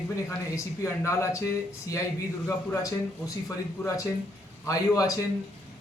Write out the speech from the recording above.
দেখবেন এখানে এসিপি অন্ডাল আছে, সিআইবি দুর্গাপুর আছেন, ওসি ফরিদপুর আছেন, আইও আছেন।